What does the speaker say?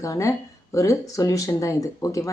ஒரு சொல்யூஷன் தான் இது. ஓகேவா?